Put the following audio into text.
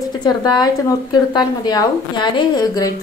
ചെറുതായിട്ട് നുറുക്കിയെടുത്താൽ മതിയാവും. ഞാൻ ഗ്രേറ്റർ.